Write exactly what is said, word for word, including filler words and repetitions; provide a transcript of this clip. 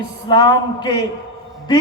ইসলামকে।